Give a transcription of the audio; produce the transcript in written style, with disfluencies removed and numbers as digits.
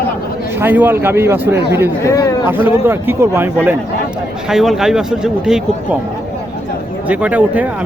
শাহিওয়াল গাভী বাছুরের ভিডিও দিতে। আসলে বন্ধুরা কি করবো আমি বলেন, শাহিওয়াল গাভী বাছুর যে উঠেই খুব কম, যে কয়টা উঠে।